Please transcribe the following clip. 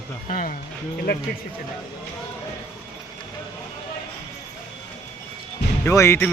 हां, electric city. हे बघा इथे.